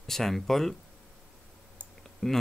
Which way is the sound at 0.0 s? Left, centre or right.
Centre.